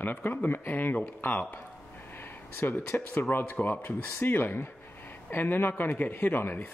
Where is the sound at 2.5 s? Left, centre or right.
Left.